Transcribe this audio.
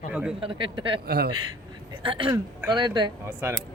പറയട്ടെ. അവസാനം.